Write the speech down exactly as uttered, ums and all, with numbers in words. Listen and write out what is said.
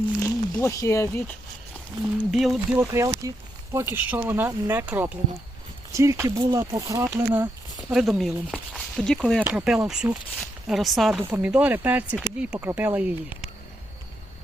Блохи, від біл, білокрилки поки що вона не кроплена. Тільки була покроплена ридомілом. Тоді, коли я кропила всю розсаду помідори, перці, тоді й покропила її.